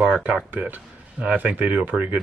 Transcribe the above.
Cockpit. I think they do a pretty good